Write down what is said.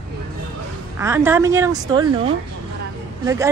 Ah, ang dami niya ng stall, no?